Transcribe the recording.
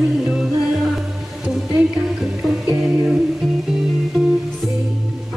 Me your letter. Don't think I could forgive you. See.